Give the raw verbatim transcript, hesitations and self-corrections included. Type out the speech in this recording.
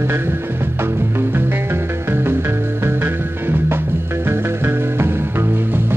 (no speech)